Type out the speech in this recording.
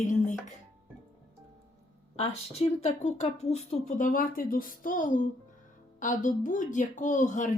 А з чим таку капусту подавати до столу, а до будь-якого гарніру.